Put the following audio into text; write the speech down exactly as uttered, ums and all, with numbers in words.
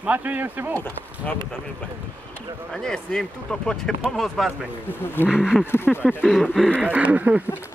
Maťo, idem s tebou? Áno, tam je. A nie s ním, tuto poďte pomôcť bazme.